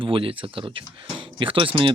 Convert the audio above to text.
Відводяться, коротше. І хтось мені.